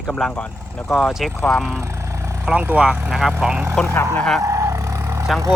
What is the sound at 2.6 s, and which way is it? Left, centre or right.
Speech, centre.